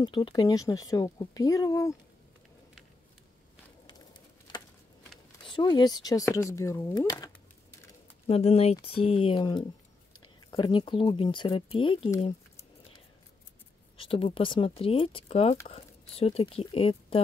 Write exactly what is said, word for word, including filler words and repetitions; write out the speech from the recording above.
Тут, конечно, все оккупировал. Все, я сейчас разберу. Надо найти корнеклубень церопегии, чтобы посмотреть, как все-таки это.